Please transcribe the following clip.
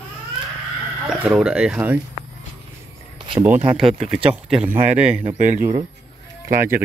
ដាក់ការ៉ូដាក់អីហើយដំបូងថាធ្វើទឹកកញ្ចុះផ្ទះលំហែទេនៅពេលយូរទៅខ្លាចជា។